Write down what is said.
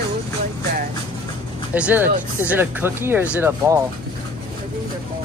It looks like that. Is it a cookie or is it a ball? I think they're balls.